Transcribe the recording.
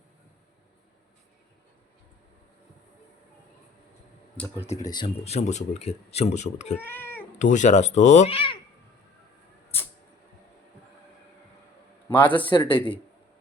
जपळ तिकडे शंभू, शंभूसोबत खेळ, शंभूसोबत खेळ. तू हुशार असतो. माझंच शर्ट आहे ते.